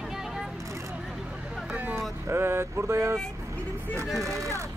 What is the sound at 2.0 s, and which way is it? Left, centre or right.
Vehicle, right.